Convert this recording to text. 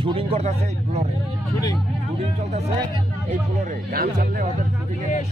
Shooting করতেছে এই ফ্লোরে, শুটিং চলতেছে এই ফ্লোরে, গান চললে ওদের শুটিং।